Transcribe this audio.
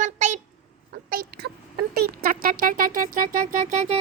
มันติด มันติดครับ มันติดกัดกัดกัดกัดกัดกัดกัดกัดกัด.